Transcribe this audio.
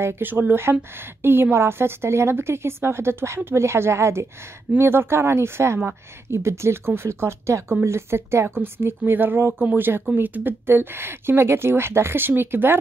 كي شغل لحم اي مرا فاتت عليها. أنا بكري كي نسمع وحده توحم تبان لي حاجة عادي، mais دركا راني فاهمه، يبدل لكم في ال corps تاعكم، اللثة تاعكم، سنيكم يضروكم، وجهكم يتبدل. كيما قالت لي وحده خشمي كبر.